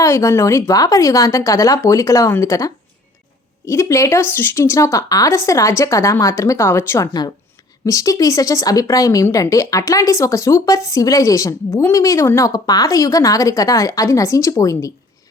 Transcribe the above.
యుగంలోని ద్వాపర యుగాంతం కథలా పోలికలా ఉంది కదా. ఇది ప్లేటో సృష్టించిన ఒక ఆదర్శ రాజ్య కథ మాత్రమే కావచ్చు అంటున్నారు. మిస్టిక్ రీసెర్చర్స్ అభిప్రాయం ఏమిటంటే అట్లాంటిస్ ఒక సూపర్ సివిలైజేషన్, భూమి మీద ఉన్న ఒక పాత యుగ నాగరికత, అది నశించిపోయింది.